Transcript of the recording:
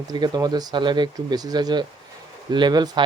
থেকে তোমাদের স্যালারি একটু বেশি আছে, লেভেল 5।